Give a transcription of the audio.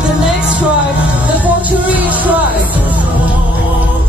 The next tribe, the Pochury tribe.